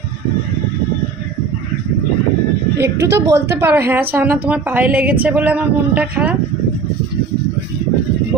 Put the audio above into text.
একটু তো বলতে পারো, হ্যাঁ শাহানা তোমার পায়ে লেগেছে বলে আমার মনটা খারাপ।